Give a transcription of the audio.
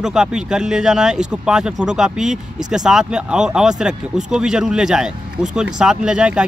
Copy कर ले जाना है। इसको 5 फोटो कॉपी इसके साथ में अवश्य रखें, उसको भी जरूर ले जाए, उसको साथ में ले जाए।